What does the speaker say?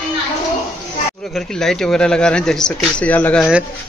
पूरे घर की लाइट वगैरह लगा रहे हैं, देख सकते हैं जैसे यहाँ लगा है।